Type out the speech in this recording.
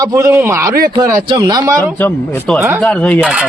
આ તો હું મારું એ ખરા, ચમ ના મારું? ચમ, એ તો અધિકાર છે યાર.